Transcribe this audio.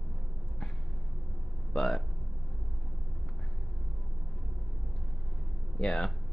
But yeah.